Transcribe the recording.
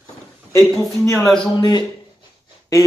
Et pour finir la journée et